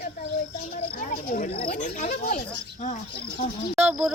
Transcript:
તો.